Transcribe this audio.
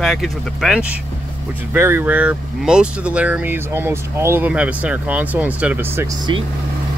Package with the bench, which is very rare. Most of the Laramies, almost all of them have a center console instead of a sixth seat.